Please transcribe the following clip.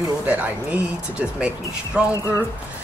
Fuel that I need to just make me stronger.